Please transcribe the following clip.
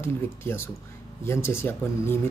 व्यक्ती असो, यांच्याशी आपण नियमित.